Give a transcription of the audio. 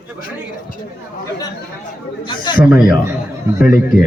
ಸಮಯ ಬೆಳಿಗ್ಗೆ.